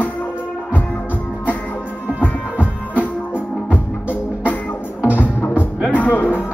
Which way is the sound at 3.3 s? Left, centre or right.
Left.